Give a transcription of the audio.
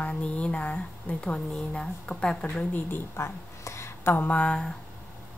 ณนี้นะ ในโทนนี้นะ ก็แปลเป็นเรื่องดีๆไป ต่อมา